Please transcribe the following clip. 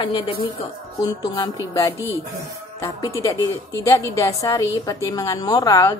Hanya demi keuntungan pribadi, tapi tidak didasari pertimbangan moral.